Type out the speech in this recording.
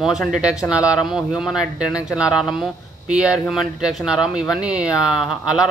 Motion detection alarm, humanoid detection alarm, PR human detection alarm, ఇవన్నీ alarm.